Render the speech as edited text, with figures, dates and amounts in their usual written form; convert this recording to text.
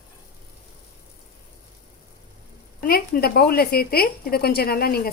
இந்த பவுலில் சேர்த்து இதை கொஞ்சம் நல்லா நீங்கள்